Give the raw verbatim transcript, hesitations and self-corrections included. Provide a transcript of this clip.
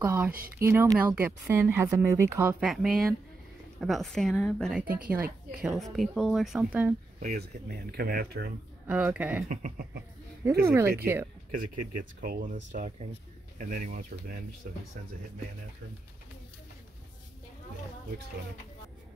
Gosh, you know Mel Gibson has a movie called Fat Man about Santa, but I think he like kills people or something. Like his hitman come after him. Oh, okay. These are really cute. Because a kid gets coal in his stocking, and then he wants revenge, so he sends a hitman after him. Yeah, looks funny.